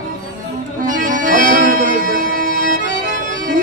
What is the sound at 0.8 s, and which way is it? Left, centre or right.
Music, right.